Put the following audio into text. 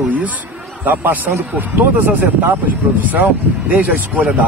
Isso, está passando por todas as etapas de produção, desde a escolha da